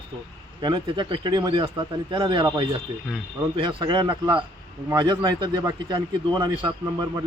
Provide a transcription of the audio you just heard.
असतो, त्यानं त्याच्या कस्टडीमध्ये असतात आणि त्यांना द्यायला पाहिजे असते. परंतु ह्या सगळ्या नकला माझ्याच नाही तर जे बाकीच्या आणखी 2 आणि 7 नंबरमधल्या.